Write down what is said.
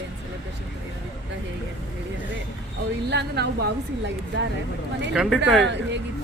Celebration ಏನಾದ್ರು ಇತ್ತಾ, ಹೇಗೆ ಅಂತ ಹೇಳಿ? ಅಂದ್ರೆ ಅವ್ರು ಇಲ್ಲ ಅಂದ್ರೆ ನಾವು ಭಾವಿಸಿಲ್ಲ, ಇದ್ದಾರೆ. ಬಟ್ ಮನೆಯಲ್ಲಿ ಖಂಡಿತ. ಕೂಡ ಹೇಗಿತ್ತು?